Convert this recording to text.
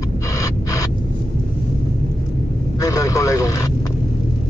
Libero il collega.